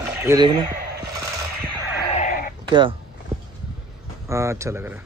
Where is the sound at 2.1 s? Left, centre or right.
Left.